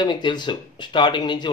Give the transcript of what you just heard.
మీకు తెలుసు, స్టార్టింగ్ నుంచి.